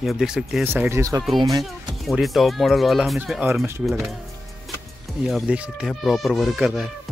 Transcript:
ये आप देख सकते हैं साइड से इसका क्रोम है और ये टॉप मॉडल वाला हमने इसमें आर्मरेस्ट भी लगाया है। ये आप देख सकते हैं प्रॉपर वर्क कर रहा है।